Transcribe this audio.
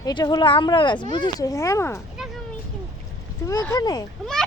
এটা হলো আমড়া গাছ, বুঝেছো? হ্যাঁ মা, তুমি এখানে?